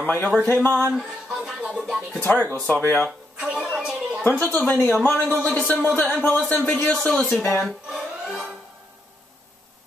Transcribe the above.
Mallorca, Cayman, Qatar, Yugoslavia, French Pennsylvania, Monaco, Liechtenstein, Malta, and Palestine, Fiji, Australia, Sudan.